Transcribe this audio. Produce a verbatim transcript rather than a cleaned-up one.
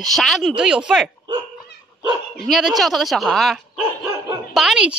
啥你都有份儿。你看他叫他的小孩儿，把你。